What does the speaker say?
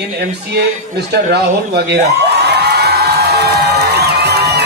In MCA, Mr. Rahul Vaghela.